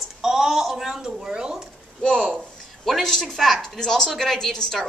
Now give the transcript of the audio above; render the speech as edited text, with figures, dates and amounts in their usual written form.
All around the world? Whoa, what an interesting fact. It is also a good idea to start